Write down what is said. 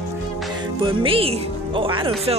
But me, oh, I done fell.